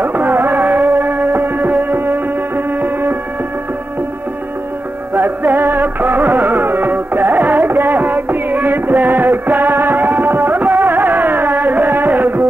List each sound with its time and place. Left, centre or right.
0.0 s music: right
5.1 s music: right